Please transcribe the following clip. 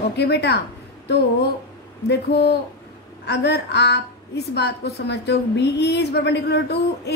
okay बेटा, तो देखो अगर आप इस बात को समझते हो BE is perpendicular to